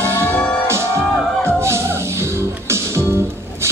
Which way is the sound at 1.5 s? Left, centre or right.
Right.